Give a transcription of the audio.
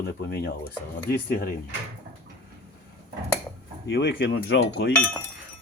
Не помінялося. На 200 гривень. І викинуть жалко, і.